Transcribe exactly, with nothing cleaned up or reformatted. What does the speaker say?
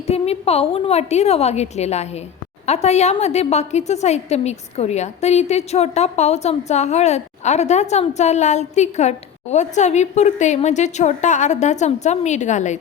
इथे मी पाऊण वाटी रवा घेतलेला आहे. आता यामध्ये बाकीचं साहित्य मिक्स करूया. तर इथे छोटा पाव चमचा हळद, अर्धा चमचा लाल तिखट व चवीपुरते म्हणजे छोटा अर्धा चमचा मीठ घालायचं.